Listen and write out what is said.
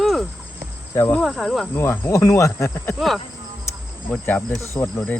แซ่บบ่ นัวค่ะนัว นัวโอ้นัว นัว บ่จับได้สดเลยได้